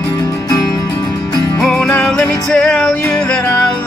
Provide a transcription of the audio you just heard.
Oh, now let me tell you that I